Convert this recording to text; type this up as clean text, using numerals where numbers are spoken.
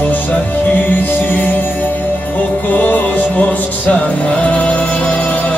Αρχίζει ο κόσμος ξανά.